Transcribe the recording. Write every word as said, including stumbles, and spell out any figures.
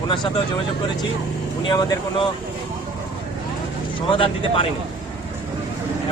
ওনার সাথেও যোগাযোগ করেছি, উনি আমাদের কোনো সমাধান দিতে পারেনি।